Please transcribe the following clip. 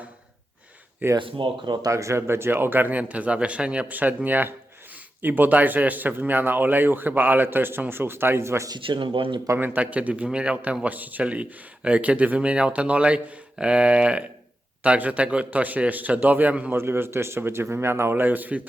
Jest mokro, także będzie ogarnięte zawieszenie przednie i bodajże jeszcze wymiana oleju chyba, ale to jeszcze muszę ustalić z właścicielem, bo on nie pamięta, kiedy wymieniał ten właściciel i kiedy wymieniał ten olej. Także tego to się jeszcze dowiem. Możliwe, że to jeszcze będzie wymiana oleju z filtra.